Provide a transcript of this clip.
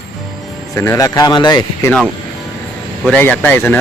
เสนอราคามาเลยพี่น้อง ผู้ใดอยากได้เสนอ